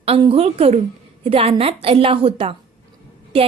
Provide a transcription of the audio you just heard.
अंघोळ करून रानात आला होता. त्या.